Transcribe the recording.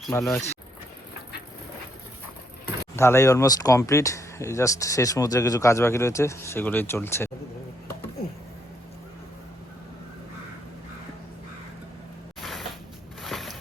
ভালো আছি। ঢালাই অলমোস্ট কমপ্লিট, এই জাস্ট শেষ মুহূর্তে কিছু কাজ বাকি রয়েছে, সেগুলোই চলছে।